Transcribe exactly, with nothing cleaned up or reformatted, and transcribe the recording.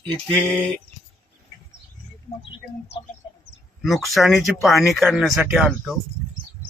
इथे नुकसानीची पाहणी करण्यासाठी आलतो.